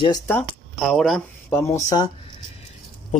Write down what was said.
Ya está. Ahora vamos a